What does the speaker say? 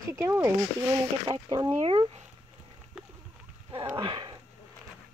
What you doing? Do you want to get back down there?